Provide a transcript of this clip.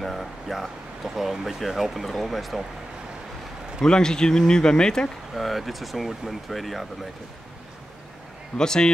Ja, toch wel een beetje een helpende rol meestal. Hoe lang zit je nu bij Metec? Dit seizoen wordt mijn tweede jaar bij Metec. Wat zijn